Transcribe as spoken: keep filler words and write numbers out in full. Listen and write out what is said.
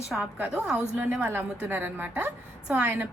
Shop కాదు, హౌస్లోనే వాళ్ళు అమ్ముతున్నారు అనమాట. సో ఆయన.